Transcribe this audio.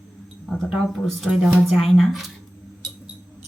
অতটাও প্রশ্রয় দেওয়া যায় না।